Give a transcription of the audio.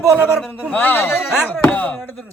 বল আবার। হ্যাঁ।